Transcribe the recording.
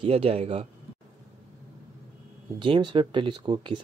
किया जाएगा। James Webb telescope की।